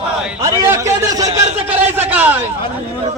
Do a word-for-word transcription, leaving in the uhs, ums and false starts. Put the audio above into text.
अरे या केंद्र सरकारचं करायचं काय?